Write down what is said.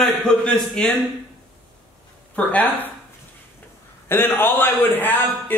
I put this in for F, and then all I would have